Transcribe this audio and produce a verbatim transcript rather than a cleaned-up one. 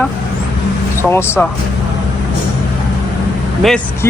সমস্যা। বেশ কি।